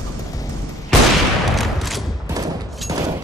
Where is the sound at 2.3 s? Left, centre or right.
Centre.